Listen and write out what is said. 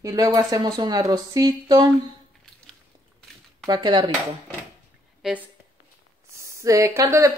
Y luego hacemos un arrocito. Va a quedar rico. Es caldo de